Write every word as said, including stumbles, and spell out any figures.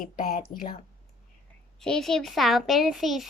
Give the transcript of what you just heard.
แปดอีกรอบ สี่สิบสามเป็นสี่